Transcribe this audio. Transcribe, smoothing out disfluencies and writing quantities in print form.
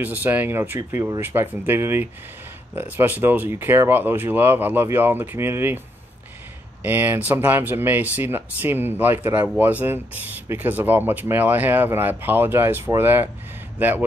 Use the saying, you know, treat people with respect and dignity, especially those that you care about, those you love. I love you all in the community. And sometimes it may seem like that I wasn't because of how much mail I have, and I apologize for that. That